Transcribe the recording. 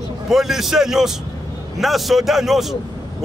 Policier nyonso na soda nyonso.